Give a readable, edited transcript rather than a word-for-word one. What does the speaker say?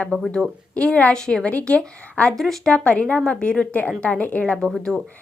ಬಹುದು. ಈ ರಾಶಿಯವರಿಗೆ ಅದೃಷ್ಟ ಪರಿಣಾಮ ಬೀರುತ್ತೆ ಅಂತಾನೆ ಹೇಳಬಹುದು.